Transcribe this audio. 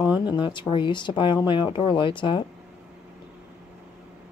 And that's where I used to buy all my outdoor lights at.